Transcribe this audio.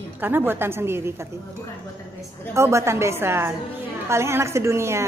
Karena buatan sendiri katanya. Bukan buatan besan. Oh, buatan besan. Paling enak sedunia.